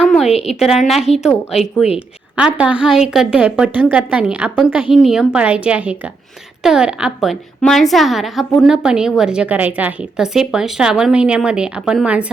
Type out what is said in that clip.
त्यामुळे इतरांनाही तो ऐकू येईल. आता हा एक अध्याय पठण करताना आपण काही नियम पाळायचे आहे का? तर आपण मांसाहार हा पूर्णपणे वर्ज्य करायचा आहे. तसे पण श्रावण महिन्यामध्ये आपण मांसाहार.